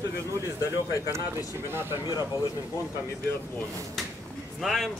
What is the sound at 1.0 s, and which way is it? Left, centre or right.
Speech, right.